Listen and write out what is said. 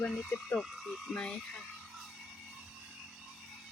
วันนี้จะตกอีกไหมค่ะ